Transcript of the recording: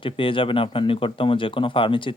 পেয়ে যাবেন আপনার নিকটতম যে কোনো ফার্মেসি।